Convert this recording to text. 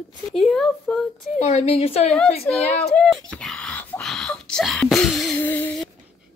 UFO. Alright, man, you're starting to creep me out. UFO.